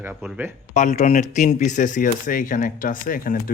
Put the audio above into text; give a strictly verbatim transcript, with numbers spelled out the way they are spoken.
টাকা পড়বে। ওয়ালটনের তিন পিস এসি আছে, এখানে একটা আছে, এখানে।